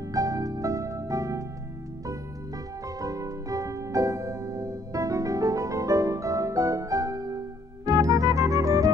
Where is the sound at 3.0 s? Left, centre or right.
Right.